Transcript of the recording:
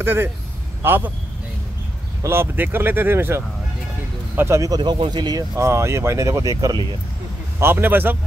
लेते थे आप? नहीं। मतलब आप देख कर लेते थे हमेशा? हाँ, देख के। अच्छा, अभी को दिखाओ कौन सी ली है। हाँ, ये भाई ने देखो देख कर ली है। आपने भाई साहब?